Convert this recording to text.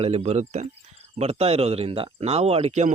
ಬರುತ್ತೆ. ಬರ್ತಾ ಇರೋದ್ರಿಂದ ನಾವು ಅಡಿಕೆ.